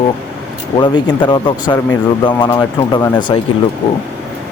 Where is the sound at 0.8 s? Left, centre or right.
Centre.